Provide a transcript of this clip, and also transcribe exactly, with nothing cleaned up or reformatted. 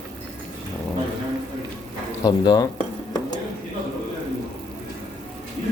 어, 감사합니다.